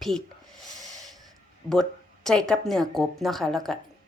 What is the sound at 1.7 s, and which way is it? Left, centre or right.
A woman's voice, centre.